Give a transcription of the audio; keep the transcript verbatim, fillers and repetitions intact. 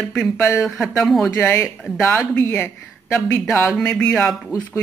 Pimple ख़त्म हो जाए, दाग भी है तब भी दाग में भी आप उसको।